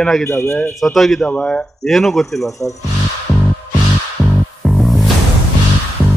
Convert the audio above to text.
ಏನಾಗಿದ್ದಾವೆ, ಸತ್ತೋಗಿದ್ದಾವೆ, ಏನೂ ಗೊತ್ತಿಲ್ವಾ ಸರ್?